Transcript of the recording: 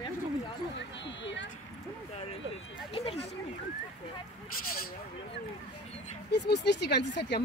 Jetzt muss nicht die ganze Zeit jammern.